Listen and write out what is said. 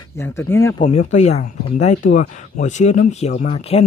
อย่างตัวนี้นะผมยกตัวอย่างผมได้ตัวหัวเชื้อน้ำเขียวมาแค่